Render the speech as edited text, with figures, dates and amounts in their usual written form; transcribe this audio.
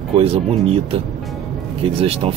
Coisa bonita que eles estão.